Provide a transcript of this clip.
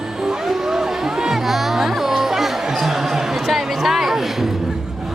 ไม่ใช่ไม่ใช่